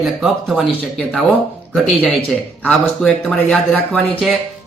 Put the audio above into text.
એટલે કફ થવાની શક્યતાઓ ઘટી જાય છે. આ વસ્તુ એક તમારે યાદ રાખવાની છે.